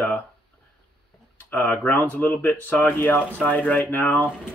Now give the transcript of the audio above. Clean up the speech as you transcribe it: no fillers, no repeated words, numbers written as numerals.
Ground's a little bit soggy outside right now.